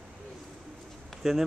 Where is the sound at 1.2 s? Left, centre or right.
Centre.